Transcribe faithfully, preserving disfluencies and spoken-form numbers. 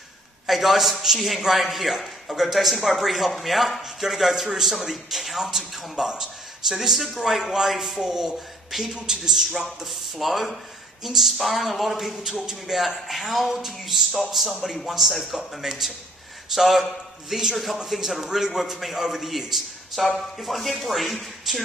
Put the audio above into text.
Hey guys, Shihan Graham here. I've got Senpai Bree helping me out. Going to go through some of the counter combos. So this is a great way for people to disrupt the flow. In sparring, a lot of people talk to me about how do you stop somebody once they've got momentum. So these are a couple of things that have really worked for me over the years. So if I get Bree to